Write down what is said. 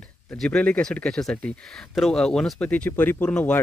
तर gibberellic acid कशासाठी? तर वनस्पतीची परिपूर्ण वाढ.